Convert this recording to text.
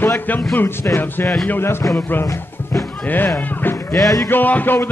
Collect them food stamps. Yeah, you know where that's coming from. Yeah. Yeah, you go walk over.